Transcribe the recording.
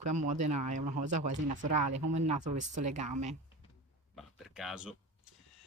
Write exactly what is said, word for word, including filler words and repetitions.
Qui a Modena è una cosa quasi naturale. Come è nato questo legame? Ma per caso.